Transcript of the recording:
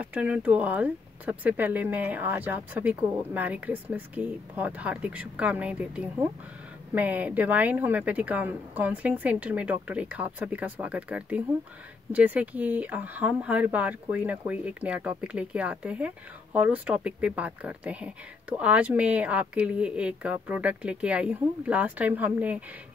Afternoon to all. सबसे पहले मैं आज आप सभी को मैरी क्रिसमस की बहुत हार्दिक शुभकामनाएं देती हूँ। मैं divine homeopathy counselling centre में डॉक्टर रेखा आप सभी का स्वागत करती हूँ। जैसे कि हम हर बार कोई ना कोई एक नया टॉपिक लेके आते हैं और उस टॉपिक पे बात करते हैं, तो आज मैं आपके लिए एक प्रोडक्ट लेके आई हूँ। लास्ट टाइम हमने